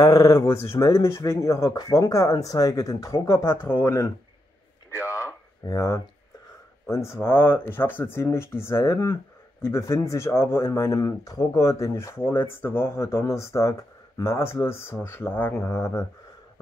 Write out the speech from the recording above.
Servus, ich melde mich wegen Ihrer Quonka-Anzeige, den Druckerpatronen. Ja. Ja. Und zwar, ich habe so ziemlich dieselben, die befinden sich aber in meinem Drucker, den ich vorletzte Woche Donnerstag maßlos zerschlagen habe.